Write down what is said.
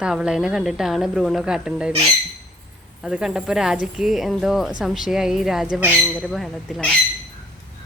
തവളേനെ കണ്ടിട്ടാണ് ബ്രൂണോ കാട്ടുണ്ടായിരുന്നത്. അത് കണ്ടപ്പോൾ രാജയ്ക്ക് എന്തോ സംശയമായി. രാജ ഭയങ്കര ബഹളത്തിലാണ്.